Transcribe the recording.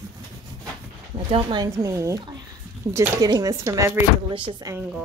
Now don't mind me. I'm just getting this from every delicious angle.